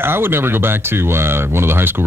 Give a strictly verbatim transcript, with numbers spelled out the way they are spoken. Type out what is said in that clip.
I would never go back to uh, one of the high school.